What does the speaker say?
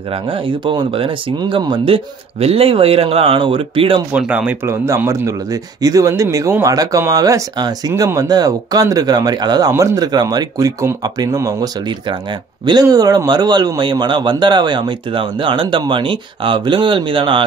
இருக்கிறாங்க. இது போக வந்து பார்த்தீங்கன்னா சிங்கம் வந்து வெள்ளை வைரங்களாக ஆன ஒரு பீடம் போன்ற அமைப்பில் வந்து அமர்ந்துள்ளது. இது வந்து மிகவும் அடக்கமாக சிங்கம் வந்து உட்கார்ந்துருக்கிற மாதிரி, அதாவது அமர்ந்திருக்கிற மாதிரி குறிக்கும் அப்படின்னு அவங்க சொல்லியிருக்கிறாங்க. விலங்குகளோட மறுவாழ்வு மையமான வந்தராவை அமைத்து தான் வந்து அனந்த் அம்பானி விலங்குகள் மீதான